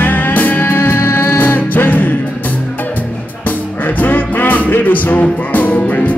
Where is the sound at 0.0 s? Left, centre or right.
Left.